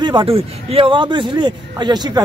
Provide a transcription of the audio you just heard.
बटुई। ये अवाम भी इसलिए अय्याशी कर।